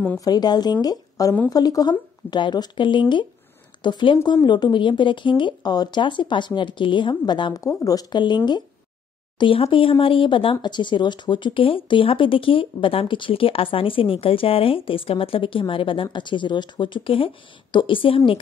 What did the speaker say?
मूंगफली डाल देंगे और मूंगफली को हम ड्राई रोस्ट कर लेंगे। तो फ्लेम को हम लो टू मीडियम पे रखेंगे और 4 से 5 मिनट के लिए हम बादाम को रोस्ट कर लेंगे। तो यहाँ पे ये हमारे ये बादाम अच्छे से रोस्ट हो चुके हैं। तो यहाँ पे देखिए बादाम के छिलके आसानी से निकल जा रहे हैं, तो इसका मतलब है कि हमारे बादाम अच्छे से रोस्ट हो चुके हैं। तो इसे हम